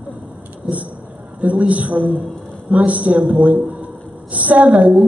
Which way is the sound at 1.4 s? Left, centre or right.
Right.